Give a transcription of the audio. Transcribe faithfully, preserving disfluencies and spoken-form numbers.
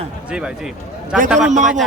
জি ভাই, জি। চারটা বাট তো ভাই। কোনো মা।